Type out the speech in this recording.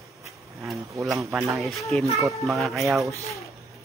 Yan, kulang pa ng skim coat mga kayaws.